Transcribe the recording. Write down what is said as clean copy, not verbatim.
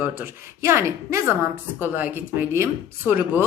Yani ne zaman psikoloğa gitmeliyim? Soru bu.